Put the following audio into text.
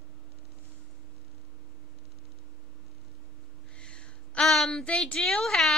They do have.